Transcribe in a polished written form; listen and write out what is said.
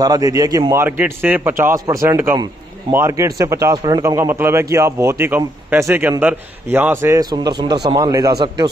सारा दे दिया कि मार्केट से 50% कम। मार्केट से 50% कम का मतलब है कि आप बहुत ही कम पैसे के अंदर यहाँ से सुंदर सुंदर सामान ले जा सकते हो।